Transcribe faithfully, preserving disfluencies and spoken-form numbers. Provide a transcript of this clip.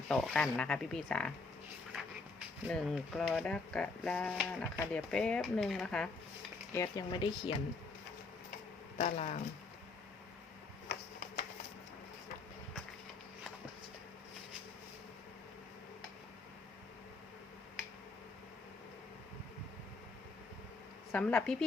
ต่อกันนะคะพี่ๆจ๋า หนึ่งกรกฎานะคะ เดี๋ยวแป๊บหนึ่งนะคะ แอดยังไม่ได้เขียน ตาราง สำหรับพี่